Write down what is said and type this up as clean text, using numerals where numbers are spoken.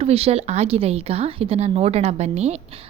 Whistle ಆಗಿದೆ. ಈಗ ಇದನ್ನು ನೋಡೋಣ ಬನ್ನಿ.